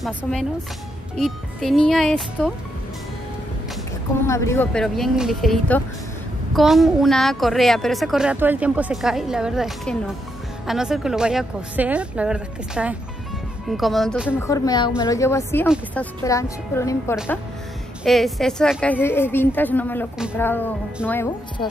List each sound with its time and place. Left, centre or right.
0.0 s a woman's voice: centre
4.3 s a woman's voice: centre
14.4 s a woman's voice: centre